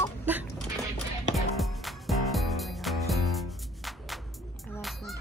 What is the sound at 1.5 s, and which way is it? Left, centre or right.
Music, centre.